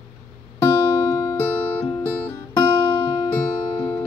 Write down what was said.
(no speech)